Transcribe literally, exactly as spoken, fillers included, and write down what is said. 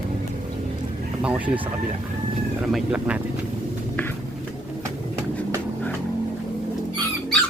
Abango siya sa kabila para may clock natin.